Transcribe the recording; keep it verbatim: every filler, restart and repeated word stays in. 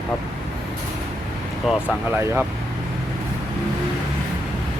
ครับ ก็สั่งอะไรครับ